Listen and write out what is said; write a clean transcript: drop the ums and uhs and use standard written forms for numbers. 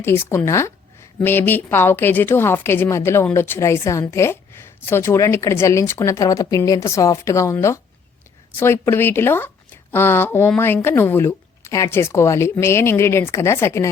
తీసుకున్నా. మేబీ పావు KG to half KG మధ్యలో ఉండొచ్చు రైస్ అంతే. సో చూడండి, ఇక్కడ జల్లించుకున్న తర్వాత పిండి ఎంత సాఫ్ట్గా ఉందో. సో ఇప్పుడు వీటిలో ఓమా ఇంకా నువ్వులు యాడ్ చేసుకోవాలి. మెయిన్ ఇంగ్రీడియంట్స్ కదా.